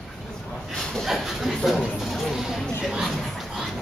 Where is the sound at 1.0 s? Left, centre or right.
Centre.